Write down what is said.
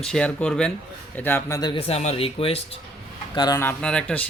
Share করবেন, এটা আপনাদের কাছে আমার রিকোয়েস্ট। কারণ আপনার একটা